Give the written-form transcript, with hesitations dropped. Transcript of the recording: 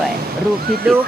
รูปที่ติด